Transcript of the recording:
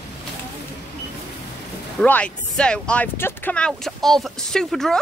Right, so I've just come out of Superdrug.